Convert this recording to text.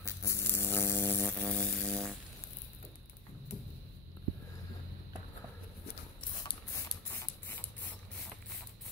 (no speech)